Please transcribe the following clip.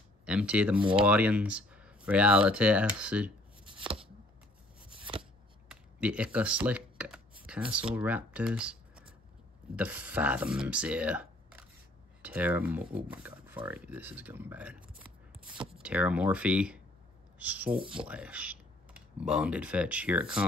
Empty the Morians, Reality Acid, the Ica Slick, Castle Raptors, the Fathom Seer, Oh my god, sorry, this is going bad. Terramorphy, Salt Blast, Bonded Fetch, here it comes.